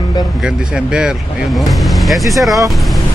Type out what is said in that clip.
Hanggang December. Ayun, oh. Yan si Sir, oh.